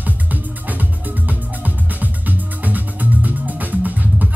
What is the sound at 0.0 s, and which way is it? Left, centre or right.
Music, right.